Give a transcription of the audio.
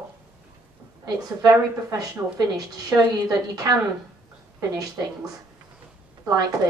It's a very professional finish to show you that you can finish things like this.